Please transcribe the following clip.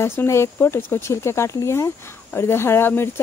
लहसुन है एक पोट, इसको छील के काट लिए हैं। और इधर हरा मिर्चा।